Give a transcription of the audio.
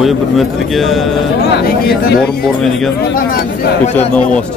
Bo'yi 1 metrga borib bormaydigan ko'cha novvoscha.